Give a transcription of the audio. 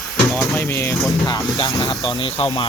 ตอนไม่มีคนถามจังนะครับ ตอนนี้เข้ามา